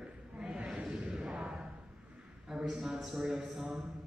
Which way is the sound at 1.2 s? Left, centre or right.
Right.